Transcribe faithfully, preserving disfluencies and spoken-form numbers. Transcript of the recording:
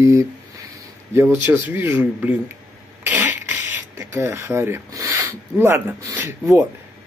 И я вот сейчас вижу, и, блин, такая харя. Ладно, вот.